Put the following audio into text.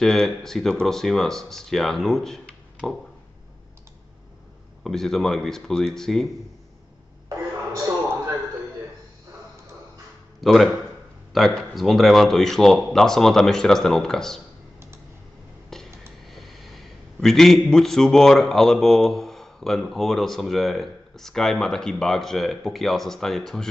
Si to prosím vás stiahnuť. Hop. Aby ste to mali k dispozícii. Z toho OneDrive to ide. Dobre, tak z OneDrive vám to išlo. Dal som vám tam ešte raz ten odkaz. Vždy buď súbor, alebo len hovoril som, že Skype má taký bug, že pokiaľ sa stane to, že